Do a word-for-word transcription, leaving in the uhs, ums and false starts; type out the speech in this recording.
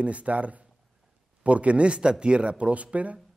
Bienestar, porque en esta tierra próspera.